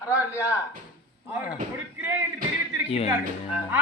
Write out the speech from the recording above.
பரவாயில்லையா? அவர்கள் கொடுக்கிறேன் என்று தெரிவித்திருக்கிறார்கள்.